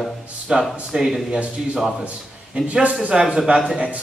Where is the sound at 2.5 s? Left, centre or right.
Right.